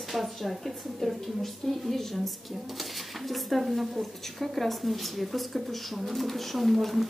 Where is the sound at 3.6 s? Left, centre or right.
Centre.